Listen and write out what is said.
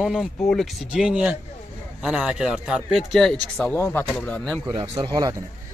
Полик, сиденье. Ana akalar, торпедка, ichki salon, потолок larni ham ko'ryapsizlar holatini.